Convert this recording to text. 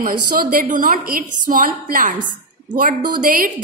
So they do not eat small plants. What do they eat?